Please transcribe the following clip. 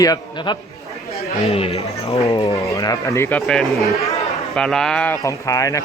ยบนะครับ นี่โอ้นะครับ อันนี้ก็เป็น ปลาร้าของขายนะ